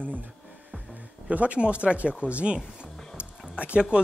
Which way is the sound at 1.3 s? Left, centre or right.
Right.